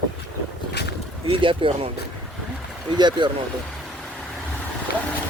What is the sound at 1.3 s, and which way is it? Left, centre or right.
Speech, right.